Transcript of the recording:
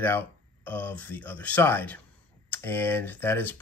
Out of the other side. And that is